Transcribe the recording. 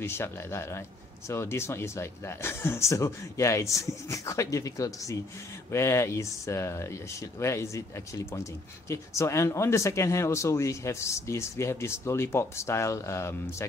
Sharp like that, right? So this one is like that. So yeah, it's quite difficult to see where is it actually pointing. Okay, so and on the second hand also we have this lollipop style.